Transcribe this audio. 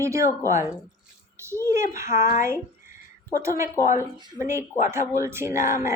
Video call. কী রে ভাই, প্রথমে কল মানে কথা বলছি না।